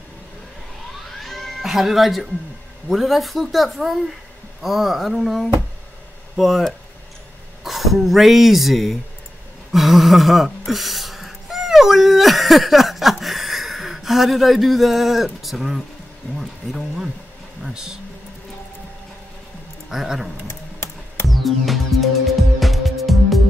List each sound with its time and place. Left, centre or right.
0.9 s music: centre
1.6 s speech: centre
9.7 s a sound: centre
16.3 s speech: centre
19.9 s speech: centre
21.3 s music: centre